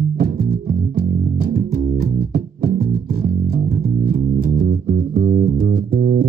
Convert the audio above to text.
(no speech)